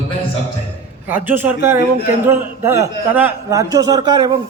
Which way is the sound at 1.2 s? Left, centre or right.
Centre.